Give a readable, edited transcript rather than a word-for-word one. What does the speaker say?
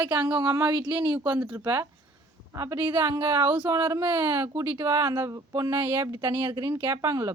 அங்கே உங்கள் அம்மா வீட்லேயே நீ உட்காந்துட்ருப்ப. அப்புறம் இது அங்கே ஹவுஸ் ஓனருமே கூட்டிகிட்டு வா அந்த பொண்ணை, ஏன் இப்படி தனியாக இருக்கிறீன்னு கேட்பாங்கள்ல.